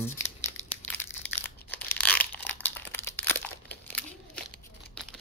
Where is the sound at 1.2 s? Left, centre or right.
Centre.